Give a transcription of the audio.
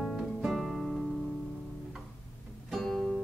(no speech)